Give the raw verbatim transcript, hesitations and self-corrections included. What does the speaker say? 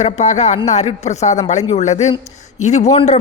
சிறப்பாக அன்ன அருட்பிரசாதம் வழங்கியுள்ளது. இது போன்ற.